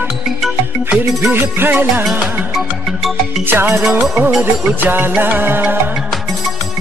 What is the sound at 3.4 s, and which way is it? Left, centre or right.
Music, right.